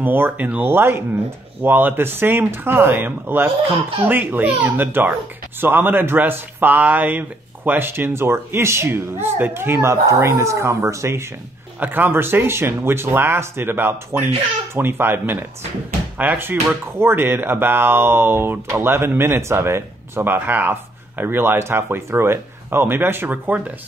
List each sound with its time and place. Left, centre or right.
0.0 s a child's voice: right
11.8 s a child's voice: right